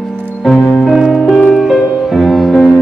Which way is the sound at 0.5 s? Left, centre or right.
Centre.